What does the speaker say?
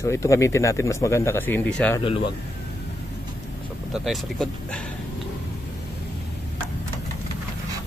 So ito gamitin natin, mas maganda kasi hindi siya luluwag. So punta tayo sa likod.